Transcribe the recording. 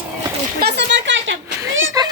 Та собака.